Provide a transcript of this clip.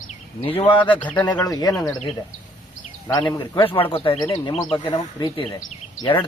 ನಿಜವಾದ ಘಟನೆಗಳು ಏನು ನಡೆದಿದೆ, ನಾನು ನಿಮ್ಗೆ ರಿಕ್ವೆಸ್ಟ್ ಮಾಡ್ಕೋತಾ ಇದ್ದೀನಿ. ನಿಮ್ಮ ಬಗ್ಗೆ ನಮಗೆ ಪ್ರೀತಿ ಇದೆ. ಎರಡು.